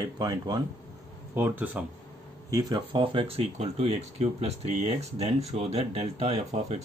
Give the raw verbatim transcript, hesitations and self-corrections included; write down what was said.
Five point one fourth sum. If f of x equal to x cube plus three x, then show that delta f of x.